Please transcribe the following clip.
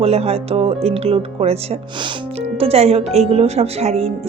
বলে হয়তো ইনক্লুড করেছে। তো যাই হোক, এইগুলো সব সারিয়ে।